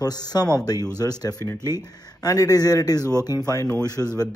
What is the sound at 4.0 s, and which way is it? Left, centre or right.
Speech, left.